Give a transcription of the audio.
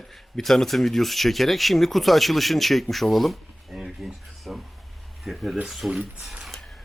Bir tanıtım videosu çekerek. Şimdi kutu açılışını çekmiş olalım. En ilginç kısım tepede solid.